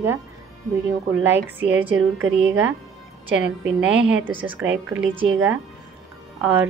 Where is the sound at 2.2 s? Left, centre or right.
Centre.